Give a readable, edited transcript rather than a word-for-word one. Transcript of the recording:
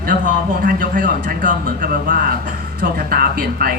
แล้วพอพระองค์ท่านยกให้กับฉันก็เหมือนกับแบบว่าโชคชะตาเปลี่ยนไป